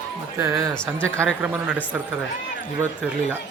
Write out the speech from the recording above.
ಮತ್ತು ಸಂಜೆ ಕಾರ್ಯಕ್ರಮನೂ ನಡೆಸ್ತಾ ಇರ್ತಾರೆ, ಇವತ್ತು ಇರಲಿಲ್ಲ.